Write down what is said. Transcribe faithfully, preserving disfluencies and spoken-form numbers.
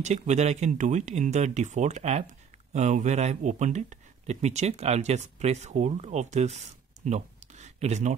Check whether I can do it in the default app uh, where I have opened it. Let me check. I'll just press hold of this. No, it is not.